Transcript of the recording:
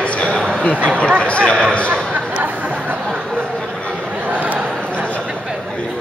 O sea, no por tercera persona.